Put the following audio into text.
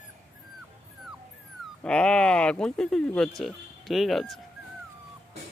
হ্যাঁ, কুই কুই কুই করছে, ঠিক আছে।